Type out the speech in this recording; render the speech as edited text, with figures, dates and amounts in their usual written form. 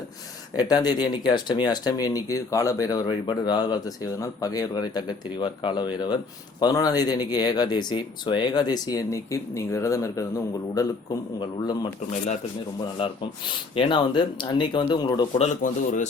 8ஆம் தேதி அன்னைக்கு அஷ்டமி. அஷ்டமி அன்னைக்கு காலபைரவர் வழிபாடு ராகு காலத்தை செய்வதனால் பகையவர்களை தக்க தெரிவார் காலபைரவர். 11ஆம் தேதி அன்னைக்கு ஏகாதசி. ஸோ ஏகாதசி அன்னைக்கு நீங்கள் விரதம் இருக்கிறது வந்து உங்கள் உடலுக்கும் உங்கள் உள்ளம் மற்றும் எல்லாத்துக்குமே ரொம்ப நல்லாயிருக்கும். ஏன்னா வந்து அன்னைக்கு வந்து உங்களோட குடலுக்கு வந்து ஒரு